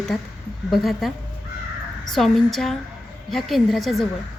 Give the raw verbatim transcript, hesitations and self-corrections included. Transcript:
येतात. बघा आता, स्वामींच्या ह्या केंद्राच्या जवळ.